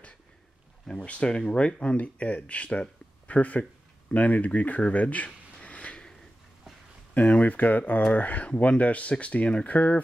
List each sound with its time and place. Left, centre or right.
1.0 s speech: left
4.8 s a sound: left
7.2 s speech: left